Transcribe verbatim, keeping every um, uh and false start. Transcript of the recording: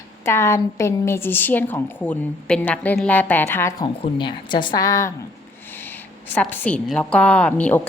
การเป็น magician ของคุณ เป็นนักเล่นแร่แปรธาตุของคุณเนี่ย จะสร้าง ทรัพย์สินแล้วก็มีโอกาส